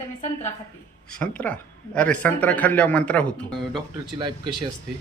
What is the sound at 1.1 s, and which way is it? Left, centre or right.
Speech, centre.